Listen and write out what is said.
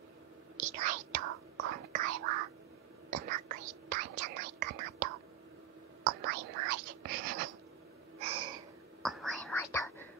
意外と今回はうまくいったんじゃないかなと思います。思いました。